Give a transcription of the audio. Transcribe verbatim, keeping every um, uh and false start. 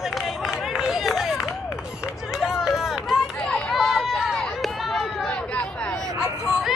I called.